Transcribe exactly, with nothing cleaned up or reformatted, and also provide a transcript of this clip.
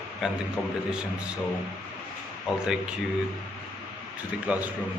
Painting competition. So I'll take you to the classroom.